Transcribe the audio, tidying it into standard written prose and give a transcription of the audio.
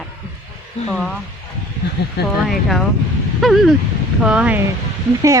ขอให้เขา ขอให้แม่